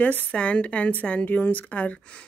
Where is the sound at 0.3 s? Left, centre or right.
Left.